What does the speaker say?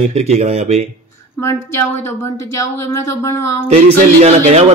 फिर क्या कराएं यहाँ पे? बंट जाओगे तो बंट जाओगे, मैं तो बनवाऊंगी। तेरी सहेलियां ने कहा होगा।